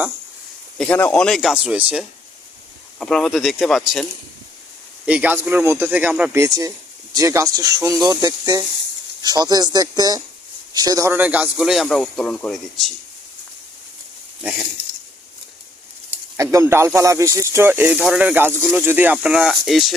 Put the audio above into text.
এখানে অনেক গাছ রয়েছে, আপনারা হয়তো দেখতে পাচ্ছেন। এই গাছগুলোর মধ্যে থেকে আমরা বেছে যে গাছটি সুন্দর দেখতে, সতেজ দেখতে, সে ধরনের গাছগুলোই আমরা উত্তোলন করে দিচ্ছি। দেখেন, একদম ডালপালা বিশিষ্ট এই ধরনের গাছগুলো যদি আপনারা এই।